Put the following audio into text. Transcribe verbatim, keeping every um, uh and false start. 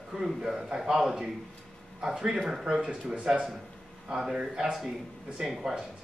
Crude uh, typology, uh, three different approaches to assessment. Uh, they're asking the same questions.